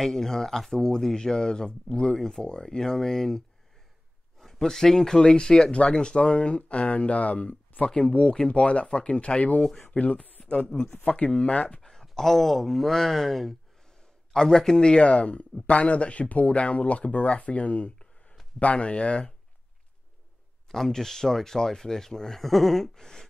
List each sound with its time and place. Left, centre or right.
0.0 s speech: centre; by 7.9 s left
7.9 s speech: left
11.8 s a sound: centre
12.1 s speech: centre
14.8 s speech: left
20.6 s speech: centre
22.9 s speech: centre